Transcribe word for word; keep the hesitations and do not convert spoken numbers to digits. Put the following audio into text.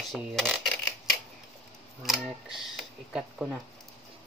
Zero. Next, ikat ko na.